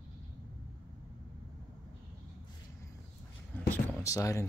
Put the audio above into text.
Let's go inside and